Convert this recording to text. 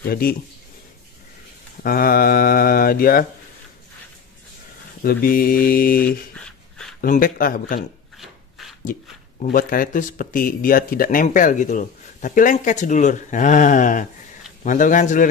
Jadi dia lebih lembek lah, bukan membuat karet itu seperti dia tidak nempel gitu loh, tapi lengket sedulur. Nah, mantap kan sedulur.